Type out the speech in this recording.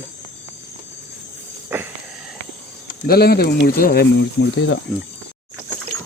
ഇതല്ലേ മറ്റേ മുഴുത്തത്? അതെ, മുഴുത്ത ഇതാ.